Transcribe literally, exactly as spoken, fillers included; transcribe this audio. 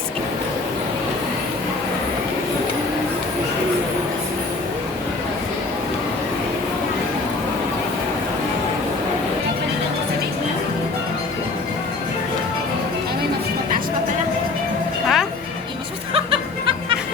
Ay, may mas mataas pa pala. Ha? May mas mataas.